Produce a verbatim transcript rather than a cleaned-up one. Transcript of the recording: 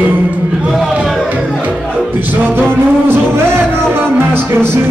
Het is dat onnozel en alle maskers.